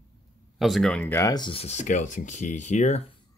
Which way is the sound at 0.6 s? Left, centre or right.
Centre.